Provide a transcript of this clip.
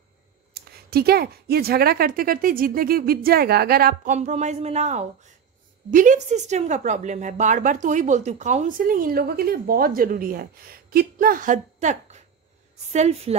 ठीक है। ये झगड़ा करते करते जिंदगी बीत जाएगा अगर आप कॉम्प्रोमाइज़ में ना आओ। बिलीफ सिस्टम का प्रॉब्लम है, बार बार तो वही बोलती हूँ, काउंसलिंग इन लोगों के लिए बहुत ज़रूरी है। कितना हद तक सेल्फ।